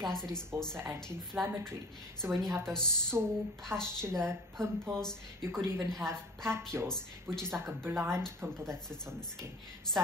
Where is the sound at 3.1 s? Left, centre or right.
Right.